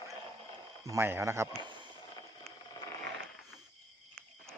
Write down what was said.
ไม้เขานะครับ